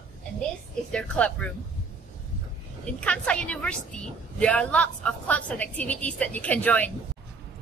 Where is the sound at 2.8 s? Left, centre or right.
Centre.